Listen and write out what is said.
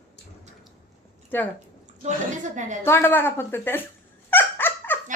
त्या तोंड दिसत नाही त्याचं. तोंड बघा फक्त त्या.